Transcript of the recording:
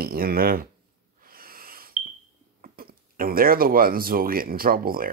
You know? And they're the ones who'll get in trouble there.